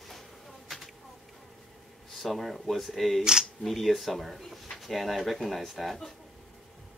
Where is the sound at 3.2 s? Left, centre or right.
Centre.